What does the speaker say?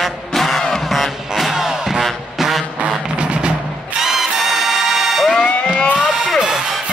Ah, Thriller.